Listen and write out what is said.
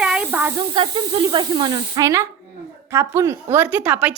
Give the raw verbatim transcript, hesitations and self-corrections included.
आई भाजून करते ना चुलीपाशी म्हणून, है ना? थापून वरती थापायची.